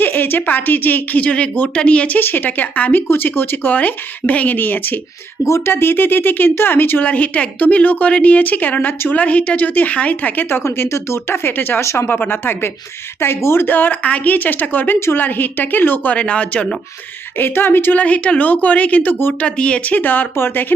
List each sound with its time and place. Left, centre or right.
0.0 s speech: left
5.5 s speech: left
7.0 s a woman's voice: left
10.6 s speech: left
11.8 s speech: left
12.0 s speech: left
16.1 s a woman's voice: centre
17.3 s speech: left
18.0 s a woman's voice: left
19.5 s speech: centre; by 20.7 s left